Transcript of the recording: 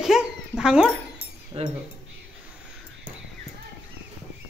ধাঙর। দেখো।